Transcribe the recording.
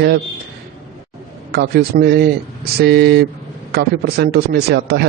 है, काफ़ी उसमें से काफ़ी परसेंट उसमें से आता है।